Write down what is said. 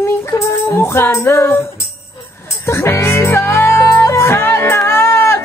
אני כבר מוכנה. תכניס. חנה.